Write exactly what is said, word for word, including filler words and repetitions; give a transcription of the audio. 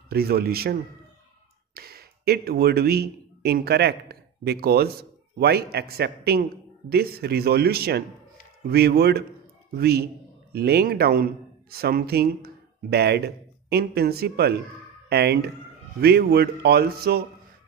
resolution. It would be incorrect because by accepting this resolution we would be laying down something bad in principle, and we would also